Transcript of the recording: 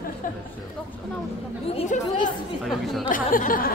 잘해주세요. 여기 아, 여기서.